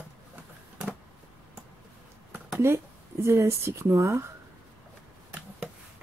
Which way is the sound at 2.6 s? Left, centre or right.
Right.